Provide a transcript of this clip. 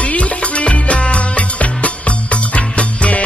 Be free now.